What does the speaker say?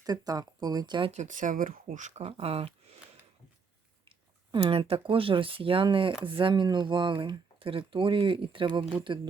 Так полетять оця верхушка. А також росіяни замінували територію, і треба бути.